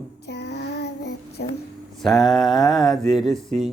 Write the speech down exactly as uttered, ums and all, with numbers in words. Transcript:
সা জের সি।